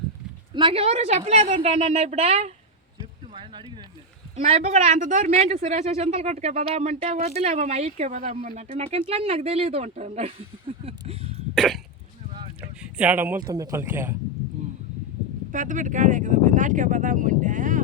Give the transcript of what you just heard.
నాకెవరు చెప్పలేదు ఉంటాను అన్న. ఇప్పుడే మా అబ్బ కూడా అంత దూరం ఏంటి సురేష్ చింతలు కొట్టుకే పోదామంటే వద్దులేమో మా ఇంటికే పోదామన్నట్టు నాకు ఇంట్లో నాకు తెలియదు ఉంటాను. ఏడ మూలతమ్మే పలికే. పెద్ద బిడ్డ కాడే కదా, నాటికే పోదామంటే.